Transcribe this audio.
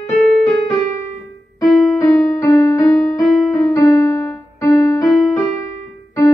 (no speech)